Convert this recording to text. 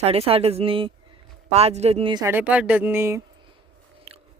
6.5 डझनी, 5 डझनी, 5.5 डझनी.